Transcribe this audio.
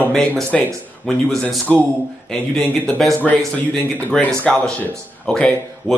Made mistakes when you was in school and you didn't get the best grades, so you didn't get the greatest scholarships, okay? Well,